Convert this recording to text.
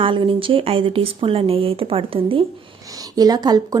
4 నుంచి 5 టీ స్పూన్ల నెయ్యి అయితే పడుతుంది. ఇలా కలుపుకున్న.